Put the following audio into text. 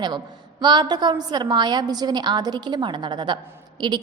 Ward councillor മായ ബിജുവിനെ ആദരിക്കലുമാണ് നടന്നത്. ഇടുക്കി.